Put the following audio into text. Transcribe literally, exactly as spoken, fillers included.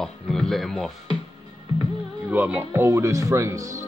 I'm gonna let him off. He's one of my oldest friends.